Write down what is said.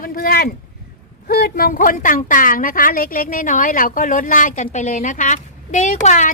เพื่อนๆ พืชมงคลต่างๆนะคะ เล็กๆน้อยๆเราก็ลดลาดกันไปเลยนะคะ ดีกว่า